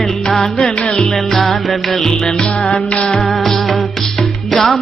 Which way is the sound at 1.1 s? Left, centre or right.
Centre.